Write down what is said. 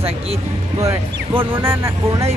Aquí con una.